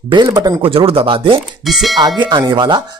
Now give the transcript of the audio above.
Bell button को जरूर दबा दें, जिससे आगे आने वाला।